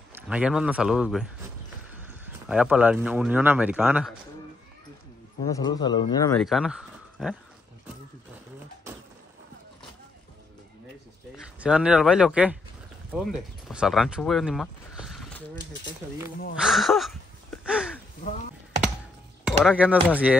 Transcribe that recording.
Allá manda saludos, güey. Allá para la Unión Americana. Manda saludos a la Unión Americana. ¿Eh? ¿Se van a ir al baile o qué? ¿A dónde? Pues al rancho, güey, ni más. ¿Ahora qué andas haciendo?